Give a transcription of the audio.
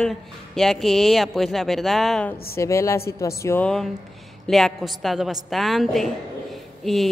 Ya que ella, pues la verdad, se ve la situación, le ha costado bastante. Y